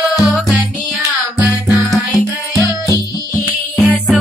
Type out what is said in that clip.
कन्या बनाए गयो।